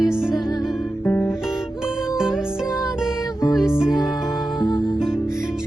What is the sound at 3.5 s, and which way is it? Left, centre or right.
Music, centre.